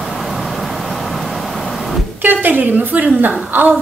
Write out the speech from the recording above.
Köftelerimi fırından aldım.